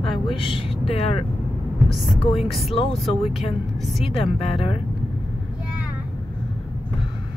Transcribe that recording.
I wish they are going slow so we can see them better. Yeah.